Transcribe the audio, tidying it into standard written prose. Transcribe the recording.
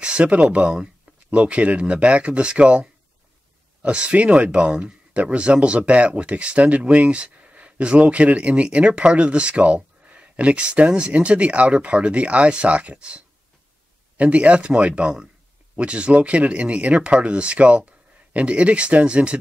Occipital bone, located in the back of the skull. A sphenoid bone that resembles a bat with extended wings is located in the inner part of the skull and extends into the outer part of the eye sockets. And the ethmoid bone, which is located in the inner part of the skull, and it extends into